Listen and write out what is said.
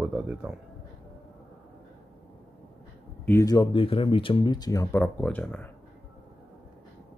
बता देता हूँ। ये जो आप देख रहे हैं बीचम बीच, यहाँ पर आपको आ जाना है।